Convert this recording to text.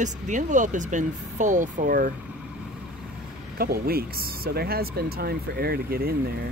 The envelope has been full for a couple of weeks, so there has been time for air to get in there.